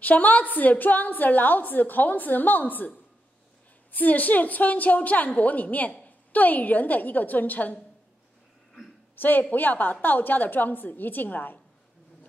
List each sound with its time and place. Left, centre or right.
0.0 s a woman's voice: left
3.9 s a woman's voice: left
9.2 s a woman's voice: left